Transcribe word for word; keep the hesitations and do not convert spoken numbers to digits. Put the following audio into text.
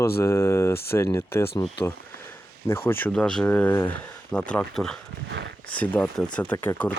Сильні тиснуто. Не хочу навіть на трактор сідати. Це таке.